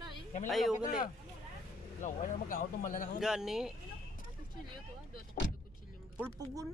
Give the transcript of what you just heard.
Kami lang. Ay, gali. Law, ano magkaon to malala ko. Gani. Kutsilyo to ah. Doon ko kutsilyo. Pulpugon.